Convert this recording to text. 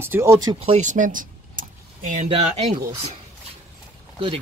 To O2 placement and angles. Good.